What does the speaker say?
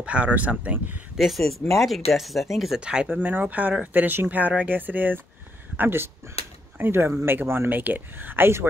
Powder or something. This is Magic Dust, I think is a type of mineral powder, finishing powder, I guess it is. I need to have makeup on to make it. I used to work